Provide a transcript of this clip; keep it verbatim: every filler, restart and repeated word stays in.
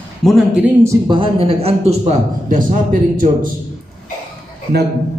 Munang kining simbahan nga nag-antos pa, the suffering church, nag.